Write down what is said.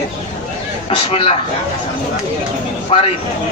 Bismillah. Mari.